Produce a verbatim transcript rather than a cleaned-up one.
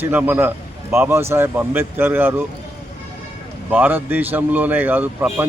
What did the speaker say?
మన బాబాసాహెబ్ అంబేద్కర్ గారు భారతదేశంలోనే కాదు, ప్రపంచ.